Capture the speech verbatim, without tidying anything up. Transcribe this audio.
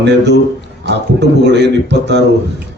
ಒಂದನೇದು, ಆ ಕುಟುಂಬಗಳು ಏನು ಇಪ್ಪತ್ತಾರು.